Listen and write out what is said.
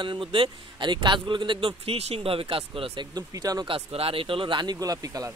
মধ্যে। আর এই কাজগুলো কিন্তু একদম ফিনিশিং ভাবে কাজ করা আছে, একদম পিটানো কাজ করা। আর এটা হলো রানী গোলাপি কালার।